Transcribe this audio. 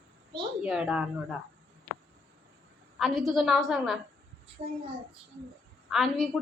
येडा नोडा. अन्वी, तुझं नाव सांग ना. अन्वी. कुठे?